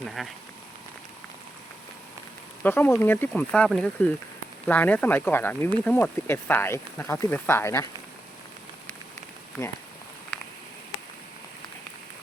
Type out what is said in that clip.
นะฮะ แล้วข้อมูลตรงนี้ที่ผมทราบอันนี้ก็คือรางเนี้ยสมัยก่อนอ่ะมีวิ่งทั้งหมด 11 สายนะครับ 11 สายนะ เนี่ย